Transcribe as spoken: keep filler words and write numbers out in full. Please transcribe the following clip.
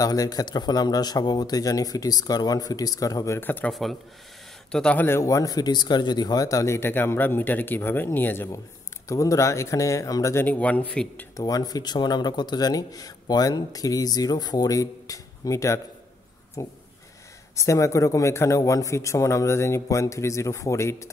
তাহলে এর ক্ষেত্রফল আমরা স্বভাবতই জানি feet square, one feet square হবে এর ক্ষেত্রফল। তো তাহলে one fit square যদি হয়, তাহলে এটাকে আমরা মিটারে কিভাবে নিয়ে যাব? তো বন্ধুরা, এখানে আমরা জানি ওয়ান ফিট, তো ওয়ান ফিট সমান আমরা কত জানি? Point three zero four eight metre. Same একই রকম এখানে ওয়ান ফিট সমান আমরা জানি point three zero four eight.